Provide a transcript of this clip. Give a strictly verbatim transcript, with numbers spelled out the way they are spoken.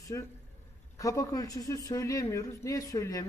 Kapak ölçüsü söyleyemiyoruz. Niye söyleyemiyoruz?